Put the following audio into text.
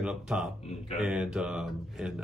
Up top. Okay. And